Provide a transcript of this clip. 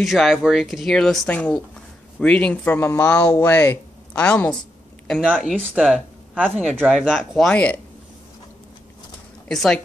Drive where you could hear this thing reading from a mile away. I almost am not used to having a drive that quiet. It's like